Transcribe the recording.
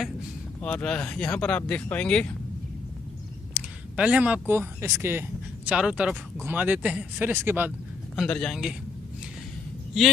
और यहाँ पर आप देख पाएंगे, पहले हम आपको इसके चारों तरफ घुमा देते हैं, फिर इसके बाद अंदर जाएंगे। ये।